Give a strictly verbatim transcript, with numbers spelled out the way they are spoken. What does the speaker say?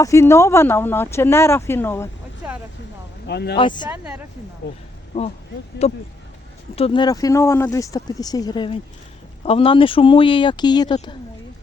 Рафінована вона чи не рафінована? Оця рафінована. А не А Це не рафінована. О, то, тут не рафінована двісті п'ятдесят гривень. А вона не шумує, як її тут. Шумує.